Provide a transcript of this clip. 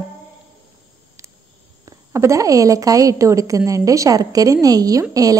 അപ്പോൾ ഇതാ ഏലക്കായ ഇട്ട് കൊടുക്കുന്നുണ്ട്. ശർക്കരയും നെയ്യും.